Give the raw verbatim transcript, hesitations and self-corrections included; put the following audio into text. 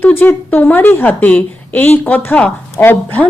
যে তোমারই হাতে, এই কথা অভ্রান্ত।